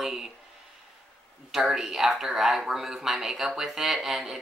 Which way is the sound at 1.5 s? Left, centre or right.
Centre.